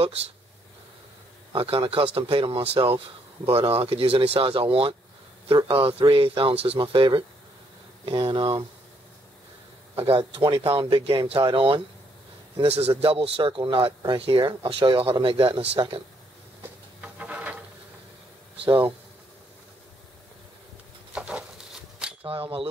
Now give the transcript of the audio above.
Hooks. I kind of custom paint them myself, but I could use any size I want. 3/8 ounce is my favorite. And I got 20-pound big game tied on. And this is a double circle knot right here. I'll show you how to make that in a second. So I tie all my